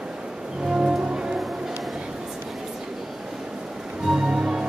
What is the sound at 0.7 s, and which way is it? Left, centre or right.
Music, centre.